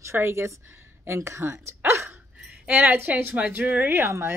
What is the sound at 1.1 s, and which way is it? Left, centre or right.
Speech, right.